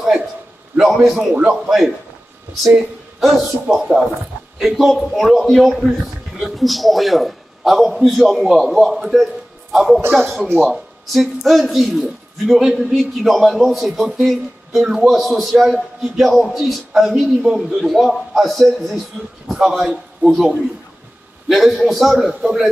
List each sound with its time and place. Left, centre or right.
0.7 s a man's voice: centre
1.3 s a man's voice: centre
3.6 s a man's voice: centre